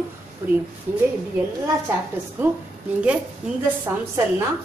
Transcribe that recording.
புரியும். நீங்கள் இப்படி எல்லா சாப்டர்ஸ்க்கும் நீங்கள் இந்த சம்ஸ் எல்லாம்.